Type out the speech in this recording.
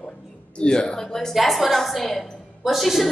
On you. Yeah. Like, that's what I'm saying. Well, she should.